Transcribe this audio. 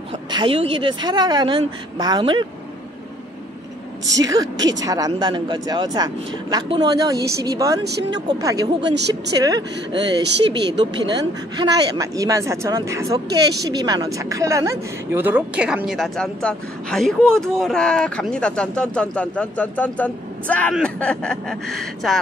다육이를 사랑하는 마음을 지극히 잘 안다는 거죠. 자, 락분 원형 22번 16 곱하기 혹은 17, 12 높이는 하나에 24,000원, 5개에 12만원. 자, 칼라는 요렇게 갑니다. 짠짠. 아이고 어두워라. 갑니다. 짠짠짠짠짠짠짠짠 짠. 자,